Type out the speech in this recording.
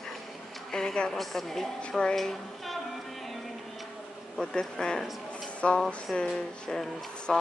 And it got like a meat tray with different sausage and